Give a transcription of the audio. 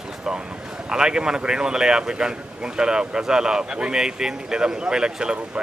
చూస్తూ ఉన్నాం. అలాగే మనకు 250 గుంటల గజాల భూమి అయితేంది, లేదా 30 లక్షల రూపాయల.